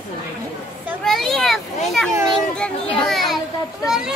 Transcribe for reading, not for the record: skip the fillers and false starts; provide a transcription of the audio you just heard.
So really have sharp fingernails. Really.